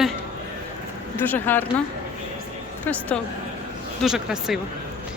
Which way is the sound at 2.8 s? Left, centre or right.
Centre.